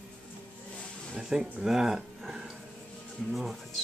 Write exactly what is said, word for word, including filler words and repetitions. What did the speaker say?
I think that, I don't know if it's